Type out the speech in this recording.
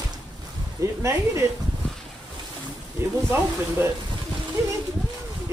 It made it. It was open, but.